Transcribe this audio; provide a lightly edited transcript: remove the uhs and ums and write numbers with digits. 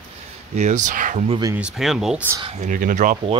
is removing these pan bolts, and you're going to drop oil.